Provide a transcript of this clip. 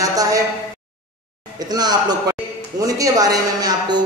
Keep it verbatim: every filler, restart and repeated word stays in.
जाता है। इतना आप लोग पढ़े, उनके बारे में मैं आपको।